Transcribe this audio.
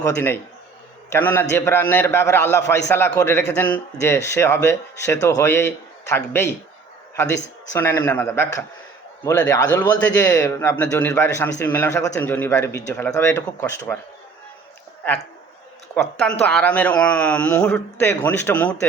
ক্ষতি নেই, কেননা যে প্রাণের ব্যাপারে আল্লাহ ফয়সালা করে রেখেছেন যে সে হবে, সে তো হয়েই থাকবেই। হাদিস সুনান ইবনে মাজাহ। ব্যাখ্যা বলে দেয় আজল বলতে যে আপনার জনির বাইরে স্বামী স্ত্রী মেলামেশা করছেন, জনির বাইরে বীর্য ফেলা, তবে এটা খুব কষ্টকর। এক অত্যন্ত আরামের মুহূর্তে, ঘনিষ্ঠ মুহূর্তে।